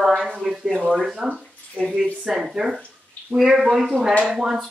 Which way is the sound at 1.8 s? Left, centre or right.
Left.